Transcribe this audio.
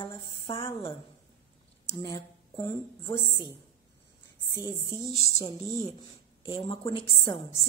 Ela fala, né, com você. Se existe ali uma conexão. Se